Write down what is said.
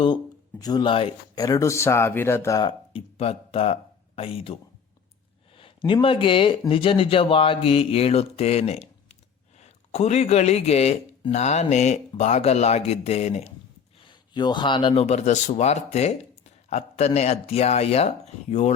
July 2025. ನಿಮಗೆ ನಿಜ ನಿಜವಾಗಿ ಹೇಳುತ್ತೇನೆ, ಕುರಿಗಳಿಗೆ ನಾನೇ ಬಾಗಲಾಗಿದ್ದೇನೆ. ಯೋಹಾನನು ಬರೆದ ಸುವಾರ್ತೆ 10ನೇ ಅಧ್ಯಾಯ 7.